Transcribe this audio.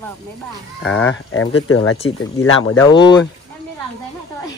Mấy bà. À, em cứ tưởng là chị đi làm ở đâu. Em đi làm giấy này thôi.